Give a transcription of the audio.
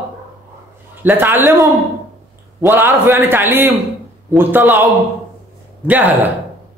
لا تعلمهم ولا عرفوا يعني تعليم، وطلعوا جهله.